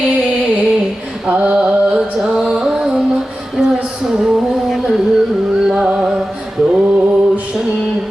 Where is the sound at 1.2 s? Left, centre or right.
Right.